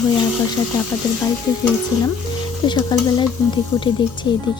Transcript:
হয়ে আপার সাথে আপাদের বাড়িতে গিয়েছিলাম। তো সকালবেলায় ঘুম থেকে উঠে দেখছি এদিকে।